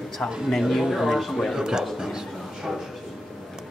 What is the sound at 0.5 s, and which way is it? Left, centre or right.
Speech, centre.